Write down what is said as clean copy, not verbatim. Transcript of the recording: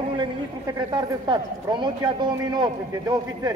Domnule ministru secretar de stat, promoția 2019 de ofițeri.